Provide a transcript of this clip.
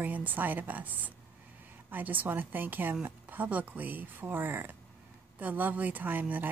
Inside of us. I just want to thank him publicly for the lovely time that